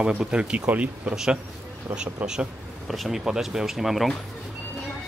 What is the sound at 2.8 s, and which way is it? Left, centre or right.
Speech, centre.